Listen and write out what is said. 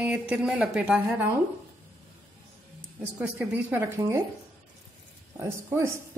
ये तिल में लपेटा है राउंड, इसको इसके बीच में रखेंगे और इसको इस पे।